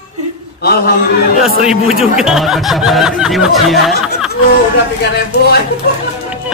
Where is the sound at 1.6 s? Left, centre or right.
Centre.